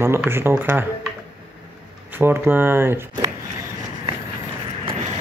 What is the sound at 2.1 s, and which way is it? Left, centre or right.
Speech, right.